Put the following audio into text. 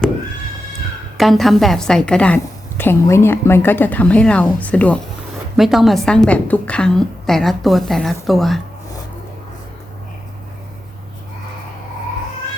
การทำแบบใส่กระดาษแข็งไว้เนี่ยมันก็จะทำให้เราสะดวกไม่ต้องมาสร้างแบบทุกครั้งแต่ละตัวแต่ละตัว